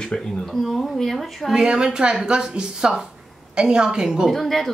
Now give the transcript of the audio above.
Back in or not? No, we never try. We haven't tried because it's soft. Anyhow can go. We don't dare to.